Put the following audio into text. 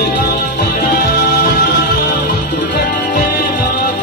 (no speech)